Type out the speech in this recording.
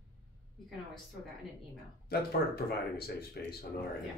You can always throw that in an email. That's part of providing a safe space on our end.